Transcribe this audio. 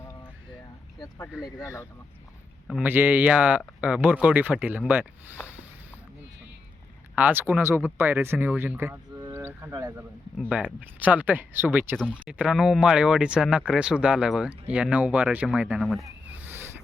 आपल्या याच फाटीला एक झाला होता मागच्या. म्हणजे या बोरकवडी फाटीला. बर. निमसोड. आज कुणासोबत पायऱ्याचं नियोजन काय? आज खंडाळ्याचा बैल. बर बर, चालतंय, शुभेच्छा तुम्हाला. मित्रांनो, माळेवाडीचा नखऱ्या सुद्धा आला बघा या 9-12च्या मैदानामध्ये.